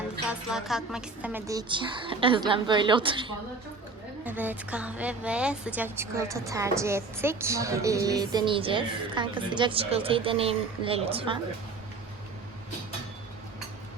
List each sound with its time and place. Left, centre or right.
0.3 s a woman's voice: centre
4.3 s a woman's voice: centre